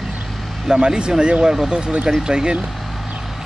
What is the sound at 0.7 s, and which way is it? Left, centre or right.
Speech, right.